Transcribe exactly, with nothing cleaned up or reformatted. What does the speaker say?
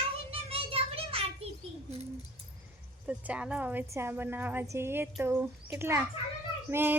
તો ચાલો, હવે ચા બનાવવા જઈએ. તો કેટલા મેં